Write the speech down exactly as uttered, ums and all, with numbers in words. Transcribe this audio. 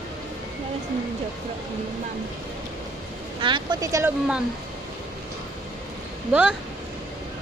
Wis njobrok mam. Aku diceluk mam. Mbah.